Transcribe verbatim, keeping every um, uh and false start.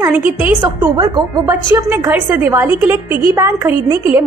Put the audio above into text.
यानी कि तेईस अक्टूबर को वो बच्ची अपने घर से दिवाली के लिए एक पिगी बैंक खरीदने के लिए।